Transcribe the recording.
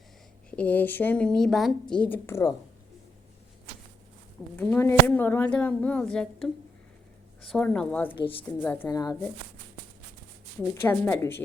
Xiaomi Mi Band 7 Pro. Bunu öneririm. Normalde ben bunu alacaktım. Sonra vazgeçtim zaten abi. Mükemmel bir şey.